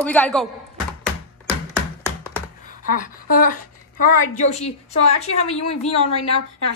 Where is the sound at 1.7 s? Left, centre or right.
Centre.